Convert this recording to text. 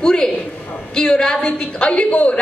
कुरे कि यो राजनीतिक अहिलेको।